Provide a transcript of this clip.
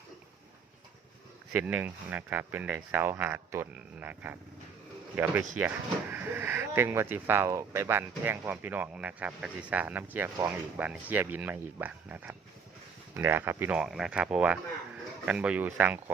เส้นหนึ่งนะครับ เป็นได้เสาห้าต้นนะครับ เดี๋ยวไปเคลียร์ ถึงว่าสิฟ้าวไปบ้านแพงพร้อมพี่น้องนะครับ กะสิช้านำเคลียร์ของอีกบาดนี้ เคลียร์บิลมาอีกบาดนะครับ เดี๋ยวครับพี่น้องนะครับ เพราะว่าคันบ่อยู่สั่งข